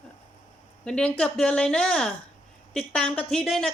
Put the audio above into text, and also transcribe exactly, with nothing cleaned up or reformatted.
เงินเดือนเกือบเดือนเลยเนอะติดตามกะทิด้วยนะ